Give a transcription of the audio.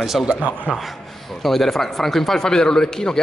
Saluta. No, no. Facciamo vedere Franco Infante, fai vedere l'orecchino che